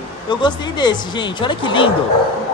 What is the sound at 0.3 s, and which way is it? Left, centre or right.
Speech, centre.